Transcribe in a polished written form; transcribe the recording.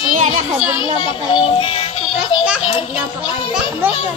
Kaya na, bugna pa kayo. Basta. Bugna pa kayo. Basta.